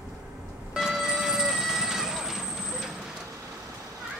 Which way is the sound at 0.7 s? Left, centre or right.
Centre.